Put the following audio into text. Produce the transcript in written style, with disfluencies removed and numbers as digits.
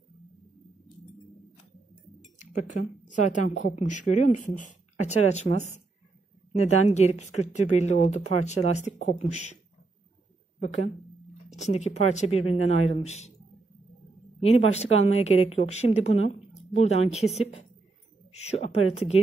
Bakın zaten kopmuş, görüyor musunuz? Açar açmaz neden geri püskürttüğü belli oldu. Parça lastik kopmuş. Bakın içindeki parça birbirinden ayrılmış. Yeni başlık almaya gerek yok. Şimdi bunu buradan kesip şu aparatı geri